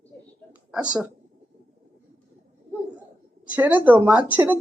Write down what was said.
আসো, ছেড়ে দো মা, ছেড়ে।